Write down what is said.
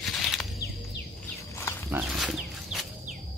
Nah, ini.